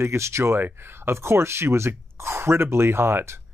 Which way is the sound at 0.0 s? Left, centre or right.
Right.